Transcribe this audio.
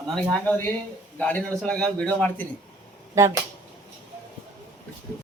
ನನಗೆ ಹ್ಯಾಂಗದ್ರಿ, ಗಾಡಿ ನಡ್ಸಲಾಗ ವಿಡಿಯೋ ಮಾಡ್ತೀನಿ. ಡನ್.